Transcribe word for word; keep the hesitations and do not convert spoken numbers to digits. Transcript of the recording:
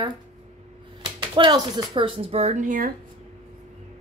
What else is this person's burden here?